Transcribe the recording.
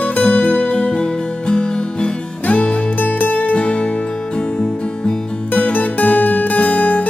(no speech)